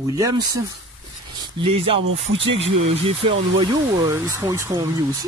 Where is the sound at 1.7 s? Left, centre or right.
Centre.